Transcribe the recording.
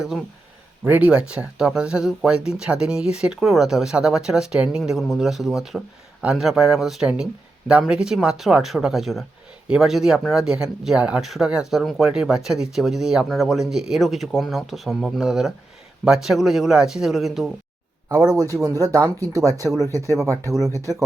একদম রেডি বাচ্চা। তো আপনাদের সাথে কয়েকদিন ছাদে নিয়ে গিয়ে সেট করে ওড়াতে হবে। সাদা বাচ্চাটা স্ট্যান্ডিং দেখুন বন্ধুরা, শুধুমাত্র আন্ধ্রা পায়রার মতো স্ট্যান্ডিং। দাম রেখেছি মাত্র 800 টাকা জোড়া। এবার যদি আপনারা দেখেন যে 800 টাকা এত দারুণ কোয়ালিটির বাচ্চা দিচ্ছে, বা যদি আপনারা বলেন যে এরও কিছু কম নাও, তো সম্ভব না দাদারা। বাচ্চাগুলো যেগুলো আছে সেগুলো কিন্তু আবারও বলছি বন্ধুরা, দাম কিন্তু বাচ্চাগুলোর ক্ষেত্রে বা পাঠ্যাগুলোর ক্ষেত্রে কম।